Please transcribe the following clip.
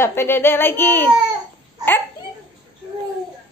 PDD lagi.